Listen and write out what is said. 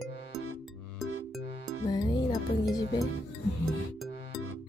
마이 나쁜 기집애.